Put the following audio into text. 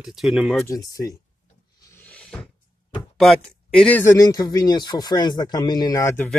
To an emergency. But it is an inconvenience for friends that come in and out. The